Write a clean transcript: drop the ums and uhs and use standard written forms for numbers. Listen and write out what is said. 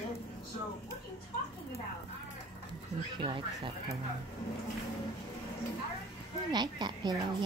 So, What are you talking about? I think she likes that pillow. You like that pillow,